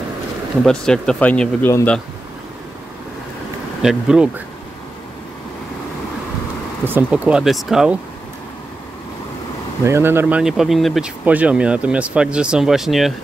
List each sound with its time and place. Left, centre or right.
0.7 s speech: centre
3.8 s speech: centre
6.8 s speech: centre
9.8 s speech: centre